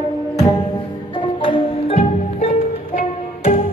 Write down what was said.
(no speech)